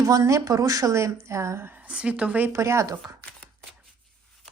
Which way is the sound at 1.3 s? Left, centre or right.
Right.